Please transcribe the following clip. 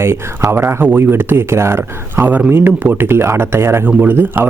அவராக ஓய்வு எடுத்து இருக்கிறார். அவர் மீண்டும் போட்டிகளில் ஆட தயாராகும் பொழுது அவர்.